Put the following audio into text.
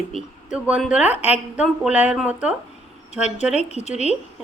তো বন্ধুরা, একদম পোলাওয়ের মতো ঝরঝরে খিচুড়ি।